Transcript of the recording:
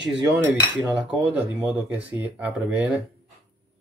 Incisione vicino alla coda, di modo che si apre bene.